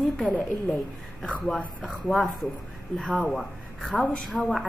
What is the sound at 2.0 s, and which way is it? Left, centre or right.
Speech, centre.